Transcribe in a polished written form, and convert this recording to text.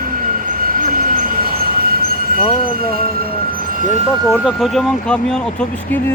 Allah Allah. Gel bak, orada kocaman kamyon, otobüs geliyor.